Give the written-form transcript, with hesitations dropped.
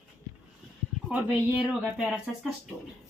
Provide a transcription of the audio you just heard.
और भाई ये होगा प्यारा सा इसका स्टोल।